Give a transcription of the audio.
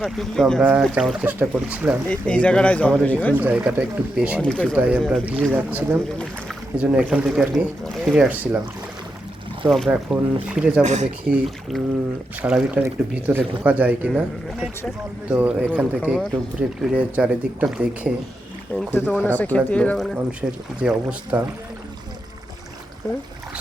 তো আমরা যাওয়ার চেষ্টা করছিলাম। এই জায়গাটায় দেখুন জায়গাটা একটু বেশি নিচু, তাই আমরা ভিজে যাচ্ছিলাম, এই জন্য এখান থেকে আর কি ফিরে আসছিলাম। তো আমরা এখন ফিরে যাব, দেখি সাড়াভিটার একটু ভিতরে ঢোকা যায় কিনা। তো এখান থেকে একটু ঘুরে ফিরে চারিদিকটা দেখে খুবই খারাপ লাগলো মানুষের যে অবস্থা।